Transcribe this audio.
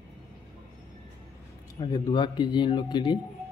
Age 2 kg inlo kili.